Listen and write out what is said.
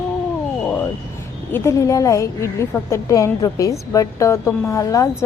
इथे लिहिलेलं आहे इडली फक्त 10 रुपीज, बट तुम्हाला.